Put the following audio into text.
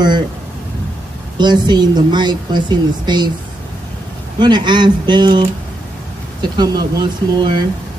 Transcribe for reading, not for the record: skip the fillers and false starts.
Blessing the mic, blessing the space. I'm going to ask Belle to come up once more.